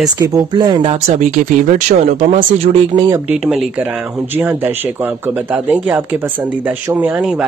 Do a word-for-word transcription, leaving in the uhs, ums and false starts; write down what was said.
इसके popular and आप सभी के फेवरेट शो अनुपमा से जुड़ी एक नई अपडेट मैं लेकर आया हूं। जी हां दर्शकों, आपको बता दें कि आपके पसंदीदा शो में आने वाले।